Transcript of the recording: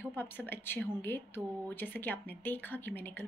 Hope आप सब अच्छे होंगे। तो जैसा कि आपने देखा कि मैंने कल